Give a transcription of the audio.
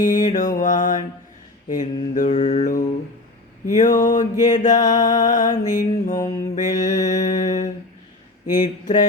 എന്തുള്ളു യോഗ്യത നിൻ മുമ്പിൽ? ഇത്ര.